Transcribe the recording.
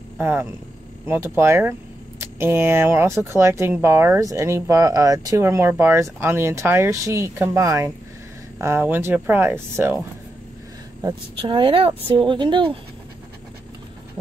Multiplier. And we're also collecting bars. Any bar, two or more bars on the entire sheet combined wins you a prize. So let's try it out, see what we can do.